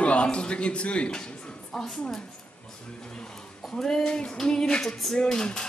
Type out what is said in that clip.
が圧倒的に強いよ。あ、そうなんです。これ見ると強い。